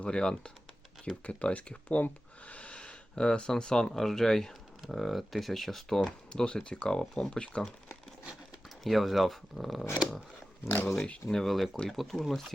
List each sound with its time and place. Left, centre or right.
0.0 s speech: centre
6.0 s speech: centre
8.8 s speech: centre
11.0 s speech: centre
11.4 s speech: centre